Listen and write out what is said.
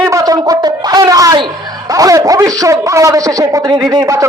নির্বাচন করতে পারে নাই, তাহলে ভবিষ্যৎ বাংলাদেশে সেই প্রতিনিধি নির্বাচন।